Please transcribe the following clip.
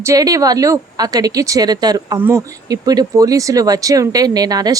JD వాళ్ళు అక్కడికి చేరుతారు. అమ్మో, ఇప్పుడు పోలీసులు వచ్చే ఉంటే నేను అరెస్ట్.